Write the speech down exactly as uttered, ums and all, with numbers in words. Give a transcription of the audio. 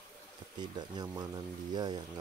ketidaknyamanan dia ya.